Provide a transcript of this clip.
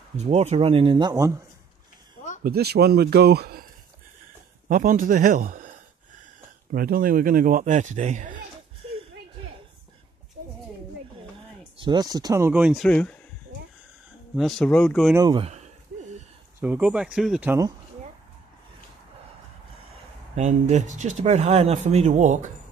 There's water running in that one, but this one would go up onto the hill. But I don't think we're going to go up there today. So that's the tunnel going through, and that's the road going over. So we'll go back through the tunnel, and it's just about high enough for me to walk.